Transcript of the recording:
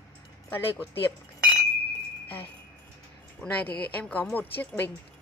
Pha lê của Tiệp. Đây. Bộ này thì em có một chiếc bình.